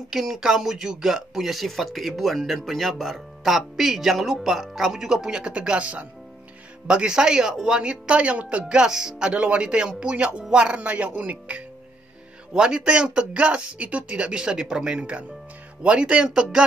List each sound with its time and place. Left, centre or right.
0.1 s speech: centre; by 11.6 s right
12.5 s speech: centre